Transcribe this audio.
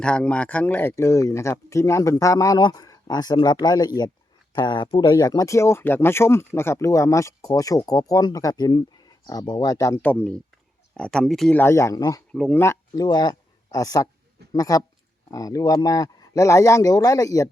ทางมาครั้งแรกเลยนะครับ ทีมงานเพิ่นพามาเนาะสำหรับรายละเอียด ถ้าผู้ใดอยากมาเที่ยวอยากมาชมนะครับ หรือว่ามาขอโชคขอพรนะครับ เห็นบอกว่าอาจารย์ต้อมนี่ ทำพิธีหลายอย่างเนาะลงนะหรือว่าสักนะครับหรือว่ามาหลายๆอย่างเดี๋ยวรายละเอียด